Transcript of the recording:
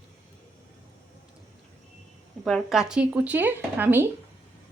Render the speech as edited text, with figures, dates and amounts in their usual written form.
এবার কাঁচি কুচিয়ে আমি।